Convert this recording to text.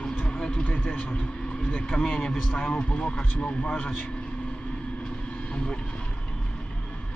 Trochę tutaj też, o tu kurde kamienie wystają mu po bokach, trzeba uważać. Jakby.